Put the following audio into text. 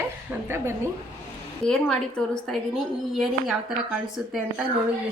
ಅಂತ. ಬನ್ನಿ, ವೇರ್ ಮಾಡಿ ತೋರಿಸ್ತಾ ಇದ್ದೀನಿ ಈ ಇಯರಿಂಗ್ ಯಾವ ಥರ ಕಾಣಿಸುತ್ತೆ ಅಂತ ನೋಡಿ.